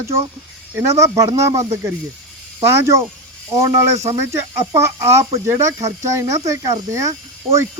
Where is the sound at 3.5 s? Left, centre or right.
Right.